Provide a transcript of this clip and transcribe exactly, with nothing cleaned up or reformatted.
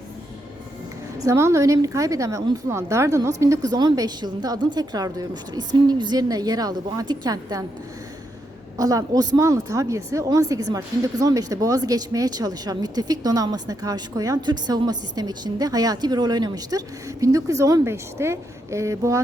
Zamanla önemini kaybeden ve unutulan Dardanos bin dokuz yüz on beş yılında adını tekrar duyurmuştur. İsminin üzerine yer aldığı bu antik kentten alan Osmanlı tabyası on sekiz Mart bin dokuz yüz on beşte Boğaz'ı geçmeye çalışan müttefik donanmasına karşı koyan Türk savunma sistemi içinde hayati bir rol oynamıştır. bin dokuz yüz on beşte, e, Boğaz